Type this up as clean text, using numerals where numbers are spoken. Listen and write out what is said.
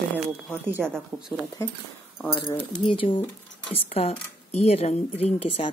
जो है वो बहुत ही ज़्यादा खूबसूरत है। और ये जो इसका ईयर रिंग के साथ।